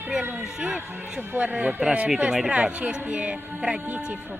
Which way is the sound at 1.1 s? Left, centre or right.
Right.